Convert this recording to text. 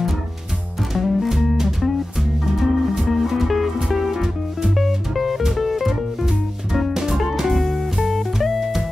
(no speech)